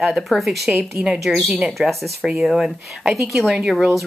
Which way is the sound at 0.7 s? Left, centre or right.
Right.